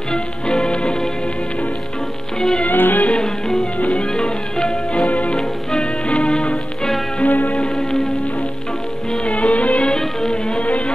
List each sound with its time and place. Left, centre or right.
0.1 s music: centre
2.6 s music: left
3.8 s music: left
4.2 s music: left
5.0 s music: left
7.2 s music: left
7.5 s music: centre
9.2 s music: left
9.8 s music: centre